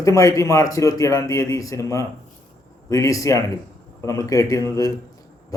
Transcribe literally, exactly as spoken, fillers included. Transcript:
കൃത്യമായിട്ട് ഈ മാർച്ച് ഇരുപത്തിയേഴാം തീയതി സിനിമ റിലീസ് ചെയ്യുകയാണെങ്കിൽ, അപ്പോൾ നമ്മൾ കേട്ടിരുന്നത്.